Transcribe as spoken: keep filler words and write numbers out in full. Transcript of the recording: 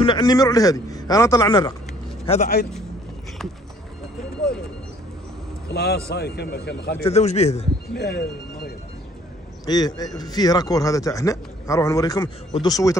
ال numéro على هذه، أنا طلعنا الرقم هذا عيط. خلاص هاي كمل كمل خلي. تزوج به هذا. لا مريض. إيه فيه raccord هذا تاع هنا، هروح نوريكم ودو.